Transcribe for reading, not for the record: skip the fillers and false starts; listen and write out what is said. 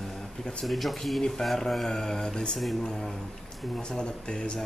Applicazione giochini da inserire in una sala d'attesa.